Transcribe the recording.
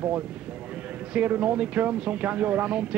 Ser du någon i kön som kan göra någonting?